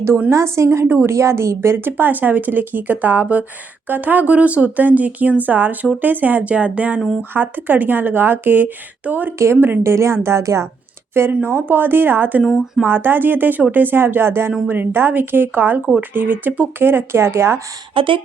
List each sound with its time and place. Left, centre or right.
0.3 s a woman's voice: right
7.3 s speech: right
9.8 s a woman's voice: right
11.1 s speech: right
12.4 s speech: centre
12.9 s speech: right
16.8 s speech: right